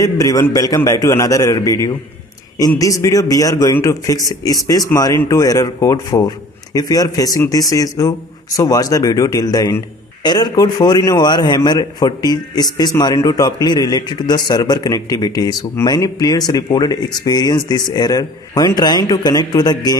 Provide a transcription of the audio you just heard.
Everyone, welcome back to another error video. In this video we are going to fix Space Marine 2 error code 4. If you are facing this issue, so watch the video till the end. Error code 4 in Warhammer 40 Space Marine 2 totally related to the server connectivity issue. Many players reported experience this error when trying to connect to the game.